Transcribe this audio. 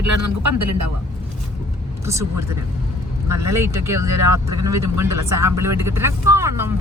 നമുക്ക് പന്തലുണ്ടാവുക തൃശ്ശൂർ പൂരത്തിന്. നല്ല ലൈറ്റൊക്കെ ആവും. രാത്രി ഇങ്ങനെ വരുമ്പോ ഉണ്ടല്ലോ സാമ്പിൾ വെടിക്കെട്ടിനെ കാണണം.